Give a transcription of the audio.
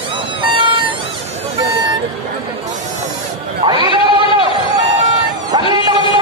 5వ రౌండ్ 12.